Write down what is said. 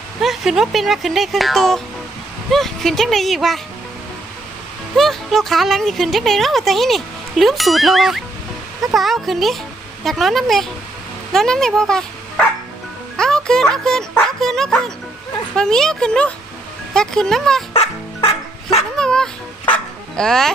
ฮะขึ้นว่าเป็นว่าขึ้นได้ครึ่งโต ฮะขึ้นจังไดอีกวะ ฮะเราขาหลังสิขึ้นจังไดเนาะว่าแต่ที่นี่ลืมสูตรแล้ววะ มาป่าเอาขึ้นดิอยากนอนน้ำแม่ นอนน้ำได้บ่ป่ะ เอาขึ้นเอาขึ้นเอาขึ้นเอาขึ้น มามีเอาขึ้นดู อยากขึ้นน้ำวะ ขึ้นน้ำมาวะ เอ้ย